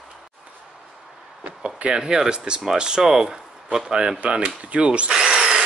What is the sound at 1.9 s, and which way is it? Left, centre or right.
Speech, centre.